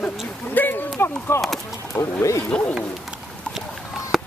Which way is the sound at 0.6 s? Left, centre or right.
Left.